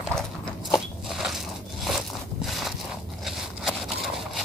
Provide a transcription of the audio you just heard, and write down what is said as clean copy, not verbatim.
(no speech)